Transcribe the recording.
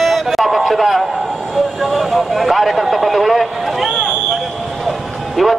ಪಕ್ಷದ ಕಾರ್ಯಕರ್ತ ಬಂಧುಗಳೇ, ಇವತ್ತು.